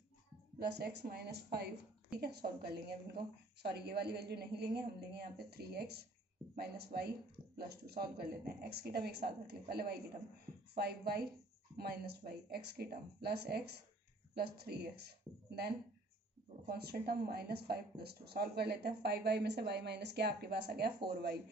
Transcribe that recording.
plus x minus 5, ठीक है। Solve कर लेंगे अब इनको, सॉरी ये वाली वैल्यू नहीं लेंगे, हम लेंगे यहाँ पे 3x minus y plus 2। Solve कर लेते हैं, एक्स की टर्म एक साथ रख लें, पहले वाई की term 5y minus y, x की term plus x plus 3x, then constant term minus 5 plus 2। Solve कर लेते हैं, 5y में से वाई माइनस क्या आपके पास आ गया 4y।